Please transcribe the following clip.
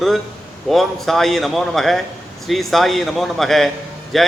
ஓம் சாயி நமோ நமக. ஸ்ரீ சாயி நமோ நமக. ஜெய.